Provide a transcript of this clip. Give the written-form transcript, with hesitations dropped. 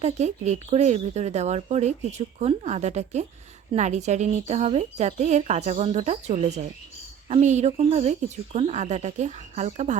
টাকে গ্রেট করে এর ভেতরে দেওয়ার পরে কিছুক্ষণ আদাটাকে নাড়ি চাড়িয়ে নিতে হবে যাতে এর কাঁচা গন্ধটা চলে যায়। আমি এইরকমভাবে কিছুক্ষণ আদাটাকে হালকা।